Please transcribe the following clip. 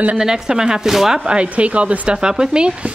And then the next time I have to go up, I take all this stuff up with me.